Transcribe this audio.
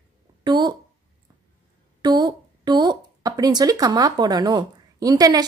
2 2 2 அப்படின்னு சொல்லி கமா போடணும். இன்டர்நேஷனல்.